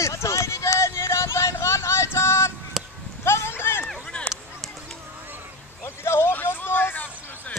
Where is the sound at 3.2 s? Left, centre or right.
Left.